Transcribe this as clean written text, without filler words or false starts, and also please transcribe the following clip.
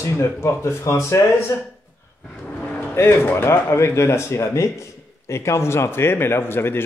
Une porte française. Et voilà, avec de la céramique. Et quand vous entrez, mais là vous avez déjà